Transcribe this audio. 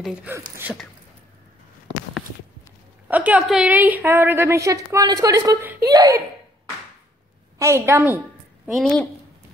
Shut. Okay, Octo, you ready? I already got my shirt. Come on, let's go, let's go. Yeah. Hey, dummy. We need.